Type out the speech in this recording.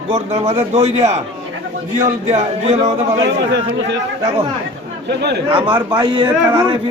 গর্দার মাঝে দইরা জিয়ল দিয়া জিয়লের মধ্যে পালাইছে। দেখো, আমার ভাইয়ে তারারে।